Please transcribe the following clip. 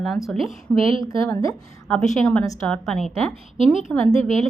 சொல்லி வேலுக்கு வந்து அபிஷேகம் பண்ண ஸ்டார்ட் பண்ணிட்டேன். இன்றைக்கி வந்து வேலுக்கு.